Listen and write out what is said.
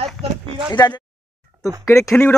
ଇଟା ତ କେଡ଼େ ଖେନି ଗୁଟେ।